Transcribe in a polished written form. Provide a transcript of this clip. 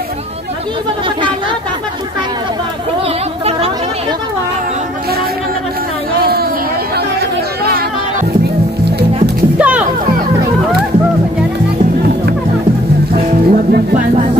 Mag-iiba pa ba tayo? Dapat kung tayo sa bago. Marami nang nagawa at marami nang napatunayan. Go! Huwag mong.